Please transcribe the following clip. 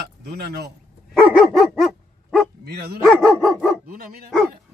Duna no. Mira, Duna. Duna, mira, mira.